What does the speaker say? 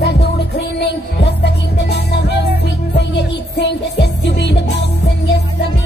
I do the cleaning. Plus I keep the nana real sweet when you're eating. Yes, you be the boss, and yes, I be.